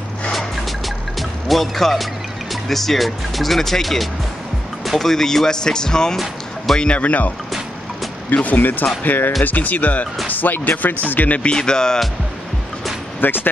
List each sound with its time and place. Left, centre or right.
0.3 s music: centre
1.5 s speech: centre
6.8 s speech: left
11.5 s speech: centre
13.2 s speech: left